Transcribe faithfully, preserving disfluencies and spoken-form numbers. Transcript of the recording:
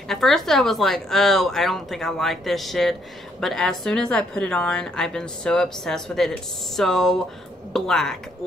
At first I was like, oh, I don't think I like this shit. But as soon as I put it on, I've been so obsessed with it. It's so black.